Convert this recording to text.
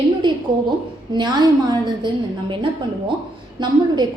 என்னுடைய கோபம் நியாயமானதுன்னு நம்ம என்ன பண்ணுவோம், நம்மளுடைய